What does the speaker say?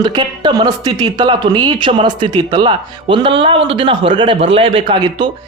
ಒಂದು ಕೆಟ್ಟ ಮನಸ್ಥಿತಿ ಇತ್ತಲ್ಲ ಅಥವಾ ನೀಚ ಮನಸ್ಥಿತಿ ಇತ್ತಲ್ಲ, ಒಂದಲ್ಲ ಒಂದು ದಿನ ಹೊರಗಡೆ ಬರಲೇಬೇಕಾಗಿತ್ತು.